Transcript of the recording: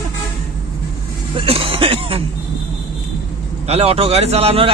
তাহলে অটো গাড়ি চালানোর।